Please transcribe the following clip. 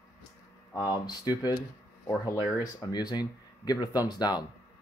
Stupid or hilarious, amusing, give it a thumbs down.